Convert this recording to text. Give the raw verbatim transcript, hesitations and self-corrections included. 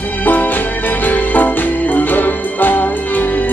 It is to be loved by you.